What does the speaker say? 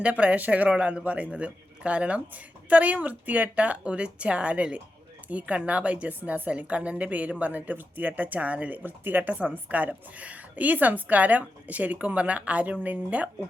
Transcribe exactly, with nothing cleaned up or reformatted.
എന്റെ പ്രേക്ഷകരോടാണ് പറയുന്നത്. കാരണം ഇത്രയും വൃത്തികെട്ട ഒരു ചാനൽ, ഈ കണ്ണാ ബൈ ജസ്ന സലീം, കണ്ണന്റെ പേരും പറഞ്ഞിട്ട് വൃത്തികെട്ട ചാനൽ, വൃത്തികെട്ട സംസ്കാരം. ഈ സംസ്കാരം ശരിക്കും പറഞ്ഞാൽ അരുണിന്റെ.